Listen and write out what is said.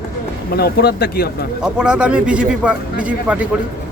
মানে অপরাধটা কি আপনার? অপরাধ আমি বিজেপি পার্টি করি।